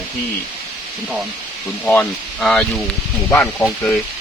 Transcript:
ที่ สุนทร สุนทรอยู่หมู่บ้านคลองเตย